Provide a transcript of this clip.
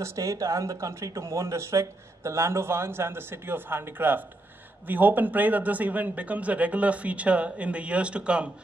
The state and the country to Mon district, the land of Angs and the city of handicraft. We hope and pray that this event becomes a regular feature in the years to come.